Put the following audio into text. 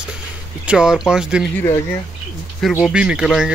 4-5 दिन ही रह गए हैं, फिर वो भी निकल आएंगे।